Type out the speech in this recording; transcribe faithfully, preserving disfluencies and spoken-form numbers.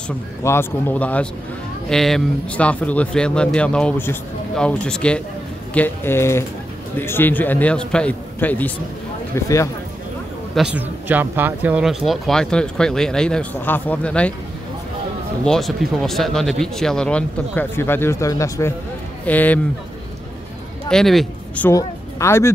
From Glasgow know that is. Um, staff are really friendly in there, and I always just, I always just get get uh, the exchange rate in there. It's pretty pretty decent, to be fair. This is jam packed earlier on. It's a lot quieter. It's quite late at night now. It's like half eleven at night. Lots of people were sitting on the beach earlier on. Done quite a few videos down this way. Um, anyway, so I would.